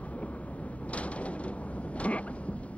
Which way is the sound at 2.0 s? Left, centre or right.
Left.